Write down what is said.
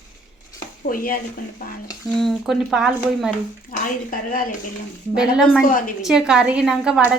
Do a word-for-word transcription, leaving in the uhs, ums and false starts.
పొయ్యాలి కొన్ని పాలు. ఉమ్, కొన్ని పాలు పోయి మరి. ఆ, ఇది కరగాలి బెల్లం. బెల్లం వడపోసుకోవాలి ఇవి. మంచిగా కరిగినాక వడ.